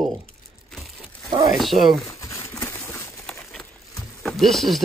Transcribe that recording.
Cool. All right, so this is